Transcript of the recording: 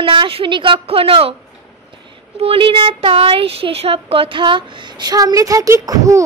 না শুনি কখনো। বলি না তাই সেসব কথা, সামলে থাকি খুব।